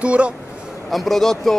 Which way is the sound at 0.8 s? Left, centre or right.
Centre.